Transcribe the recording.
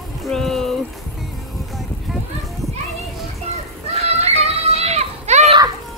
Bro.